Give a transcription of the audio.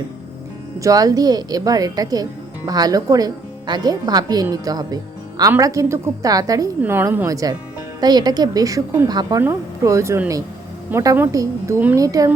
জল দিয়ে এবার এটাকে ভালো করে আগে ভাপিয়ে নিতে হবে। আমরা কিন্তু খুব তাড়াতাড়ি নরম হয়ে যায়, তাই এটাকে বেশিক্ষণ ভাপানোর প্রয়োজন নেই। মোটামুটি 2 মিনিটের।